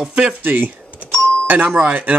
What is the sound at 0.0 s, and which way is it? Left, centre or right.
Speech, centre.